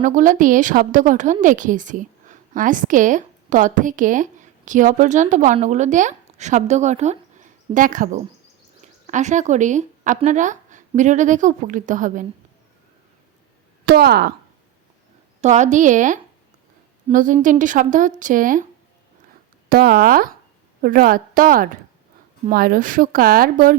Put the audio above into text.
বর্ণগুলো দিয়ে শব্দ গঠন দেখিয়েছি। আজকে ত থেকে ক্ষয় পর্যন্ত বর্ণগুলো দিয়ে শব্দ গঠন দেখাবো। আশা করি আপনারা ভিডিওটা দেখে উপকৃত হবেন। ত, ত দিয়ে নতুন তিনটি শব্দ হচ্ছে ত, র, তর, ময়রস্যকার।